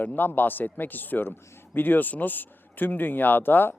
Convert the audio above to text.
Bahsetmek istiyorum. Biliyorsunuz tüm dünyada